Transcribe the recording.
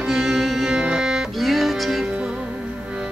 Be beautiful.